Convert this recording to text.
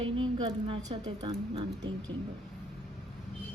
Shining ಅದು match ಆಗ್ತೈತೆ ಅಂತ ನನ್ನ ಥಿಂಕಿಂಗು.